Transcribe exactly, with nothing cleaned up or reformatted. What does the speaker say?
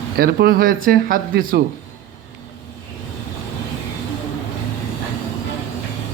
এরপরে হয়েছে হাদ্দিসু।